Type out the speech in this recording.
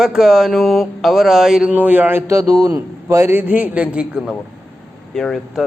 കാനു അവരായിരുന്നു യഅ്തദൂൻ പരിധി ലംഘിക്കുന്നവർ.